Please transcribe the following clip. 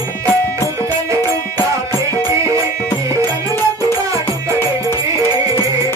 బుగ్గన కుక్క పెట్టి, నీ కనులకు కాటుక పెట్టి.